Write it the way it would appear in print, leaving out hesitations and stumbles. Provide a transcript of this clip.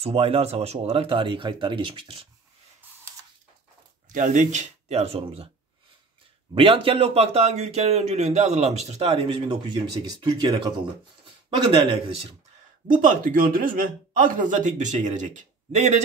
Subaylar Savaşı olarak tarihi kayıtlara geçmiştir. Geldik diğer sorumuza. Briand-Kellogg Paktı hangi ülkenin öncülüğünde hazırlanmıştır? Tarihimiz 1928. Türkiye'de katıldı. Bakın değerli arkadaşlarım. Bu paktı gördünüz mü? Aklınıza tek bir şey gelecek. Ne gelecek?